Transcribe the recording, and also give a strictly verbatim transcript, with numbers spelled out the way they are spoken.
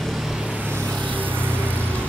(no speech)